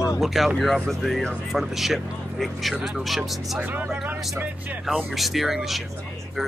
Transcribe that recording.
Lookout, you're up at the front of the ship, making sure there's no ships in sight and all that kind of stuff. Helm, you're steering the ship. There